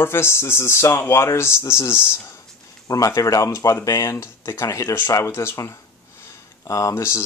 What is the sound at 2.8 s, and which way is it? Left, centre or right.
Speech, left.